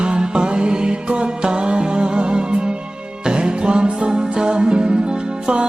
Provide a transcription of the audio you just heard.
ผ่านไปก็ตาม แต่ความทรงจำฝัง